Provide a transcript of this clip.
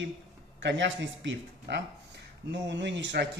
Caniaș spirit, da? Nu-i nici rachie.